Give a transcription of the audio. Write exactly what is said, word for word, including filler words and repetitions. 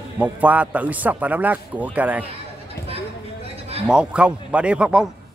Một pha tự sát tại đám lát của Ca Đàn. Một không, Ba Đế phát bóng.